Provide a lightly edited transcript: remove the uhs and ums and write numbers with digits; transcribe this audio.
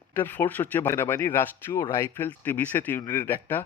Force হচ্ছে সেনাবাহিনীর রাষ্ট্রীয় রাইফেল বিশেষ ইউনিটের একটা।